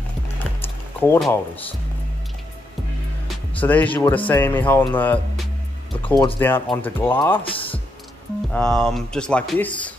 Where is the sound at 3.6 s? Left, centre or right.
Centre.